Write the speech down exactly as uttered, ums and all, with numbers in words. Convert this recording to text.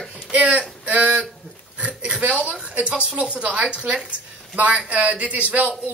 Uh, uh, geweldig. Het was vanochtend al uitgelekt. Maar uh, dit is wel.